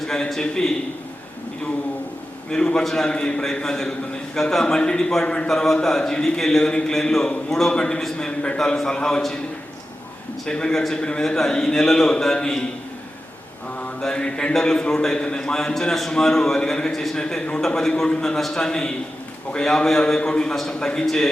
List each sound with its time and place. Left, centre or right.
0.0 s a man's voice: centre
2.5 s a man's voice: centre
4.6 s a man's voice: centre
5.5 s a man's voice: centre
10.4 s a man's voice: centre
14.0 s a man's voice: centre